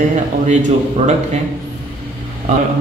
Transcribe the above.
है। और ये जो प्रोडक्ट है।